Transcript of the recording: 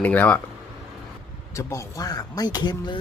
หนึ่งแล้วอ่ะ จะบอกว่าไม่เค็มเลย